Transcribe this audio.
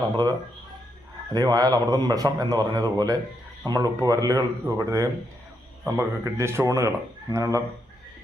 അധികമായാൽ അമൃതം വിഷം എന്ന് പറഞ്ഞതുപോലെ നമ്മൾ ഉപ്പ് വരലുകൾ രൂപപ്പെടുത്തുകയും നമുക്ക് കിഡ്നി സ്റ്റോണുകൾ അങ്ങനെയുള്ള.